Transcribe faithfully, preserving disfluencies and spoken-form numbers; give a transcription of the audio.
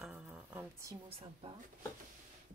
Un, un petit mot sympa.